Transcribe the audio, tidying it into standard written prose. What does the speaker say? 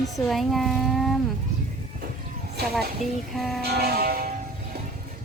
สวยงาม สวัสดีค่ะ